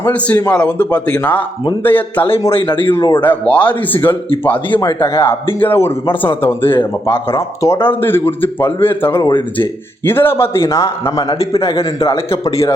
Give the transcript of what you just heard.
தமிழ் சினிமாவில் வந்து பார்த்தீங்கன்னா முந்தைய தலைமுறை நடிகர்களோட வாரிசுகள் இப்போ அதிகமாயிட்டாங்க அப்படிங்கிற ஒரு விமர்சனத்தை வந்து நம்ம பார்க்குறோம். தொடர்ந்து இது குறித்து பல்வேறு தகவல் ஓடிடுச்சு. இதில் பார்த்தீங்கன்னா நம்ம நடிப்பு நாயகன் என்று அழைக்கப்படுகிற